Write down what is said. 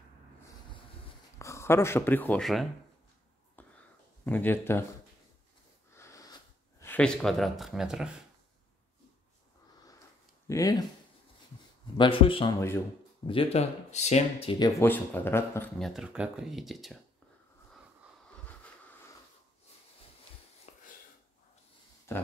Хорошая прихожая, где-то 6 квадратных метров. И большой санузел, где-то 7-8 квадратных метров, как вы видите.